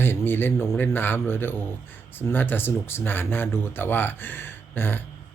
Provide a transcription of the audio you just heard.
เห็นมีเล่นนงเล่นน้ำเลยด้วยโอ้น่าจะสนุกสนานน่าดูแต่ว่า นะฮะ